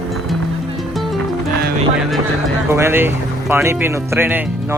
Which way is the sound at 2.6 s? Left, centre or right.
Centre.